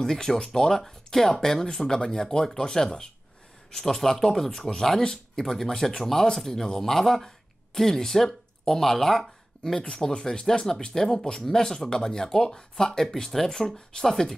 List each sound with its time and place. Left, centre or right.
0.0 s speech: centre